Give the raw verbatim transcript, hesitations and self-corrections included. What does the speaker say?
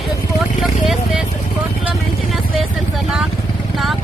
కోర్టులో కేసు వేసి, కోర్టులో మెయింటెనెన్స్ వేసాను సార్. నాకు నాకు.